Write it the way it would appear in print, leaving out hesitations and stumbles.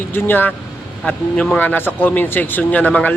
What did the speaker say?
Video niya at yung mga nasa comment section niya na mga